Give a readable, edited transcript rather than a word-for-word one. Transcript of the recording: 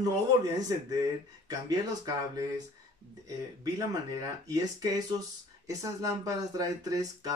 No volví a encender, cambié los cables, vi la manera, y es que esas lámparas traen tres cables.